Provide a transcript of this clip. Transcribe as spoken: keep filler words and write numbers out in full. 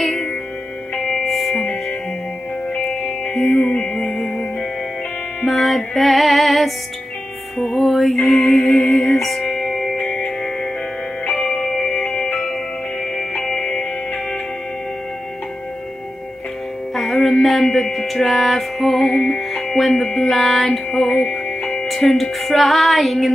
From you, you were my best for years. I remembered the drive home when the blind hope turned to crying in